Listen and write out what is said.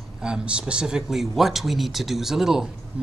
Specifically, what we need to do is a little